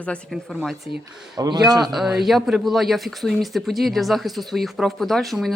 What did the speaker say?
Засіб інформації. А ви мене що знімаєте? Я прибула, я фіксую місце події для захисту своїх прав в подальшому і не